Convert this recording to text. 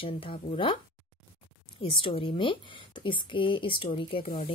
था पूरा इस स्टोरी में। तो इस स्टोरी के अकॉर्डिंग।